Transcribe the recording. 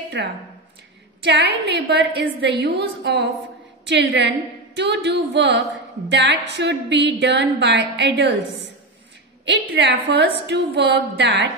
Child labor is the use of children to do work that should be done by adults. It refers to work that